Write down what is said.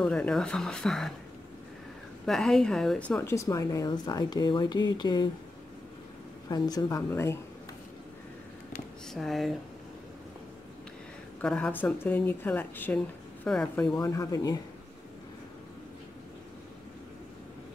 Don't know if I'm a fan. But hey ho, it's not just my nails that I do. I do do friends and family. So, got to have something in your collection for everyone, haven't you?